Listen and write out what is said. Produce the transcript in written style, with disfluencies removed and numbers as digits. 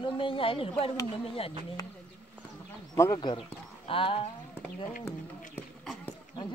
Ndinomenya ini zvokwadi kuti ndinomenya, handimenya. Makagara. Ah, ndingamenya.